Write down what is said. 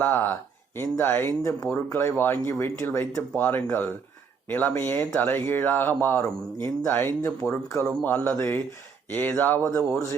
இந்த 5 பொருட்களை வாங்கி வீட்டில் வைத்து பாருங்கள். நிலைமையே தலைகீழாக மாறும். இந்த 5 பொருட்களும் அல்லது ஏதாவது ஒரு